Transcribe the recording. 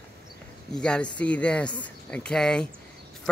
You got to see this, okay?